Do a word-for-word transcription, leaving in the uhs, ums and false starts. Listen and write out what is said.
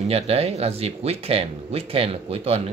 Nhật đấy là dịp weekend, weekend là cuối tuần.